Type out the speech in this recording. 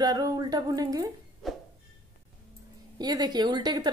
रो उल्टा बुनेंगे। ये देखिए उल्टे की तरफ।